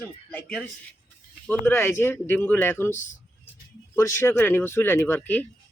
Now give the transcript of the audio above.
বন্ধুরা, এই যে ডিমগুলো এখন পরিষ্কার করে নিব, চুলা নিব আর কি।